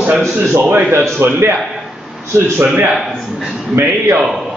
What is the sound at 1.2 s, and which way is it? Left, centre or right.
Speech, right.